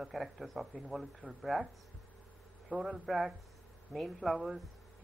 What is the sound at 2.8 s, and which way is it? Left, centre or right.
Speech, centre.